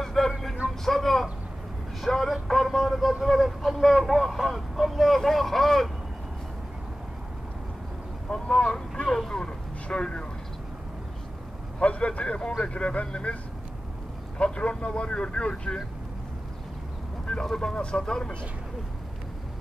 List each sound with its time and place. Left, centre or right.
0.0 s vehicle: centre
2.0 s speech: centre
8.3 s speech: left
9.1 s a sound: centre
9.8 s speech: left
11.8 s vehicle: left
12.6 s speech: left
14.4 s speech: left
17.3 s speech: centre